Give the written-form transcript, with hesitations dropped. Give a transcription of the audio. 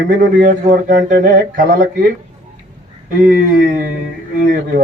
ఎమ్మిగనూరు నియోజకవర్గం అంటేనే కళలకి ఈ